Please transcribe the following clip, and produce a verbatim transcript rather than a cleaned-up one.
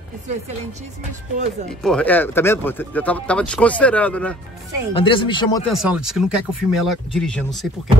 E sua excelentíssima esposa. E, porra, é, também, pô, eu tava, tava desconsiderando, né? Sim. A Andressa me chamou a atenção, ela disse que não quer que eu filme ela dirigindo, não sei porquê.